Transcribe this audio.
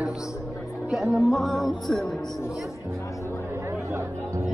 Keine Mountains.